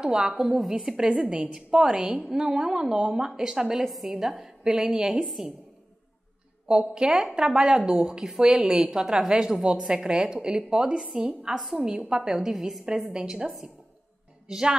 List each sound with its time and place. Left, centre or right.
0.0 s a woman's voice: centre
3.8 s a woman's voice: centre
6.7 s a woman's voice: centre
14.5 s a woman's voice: centre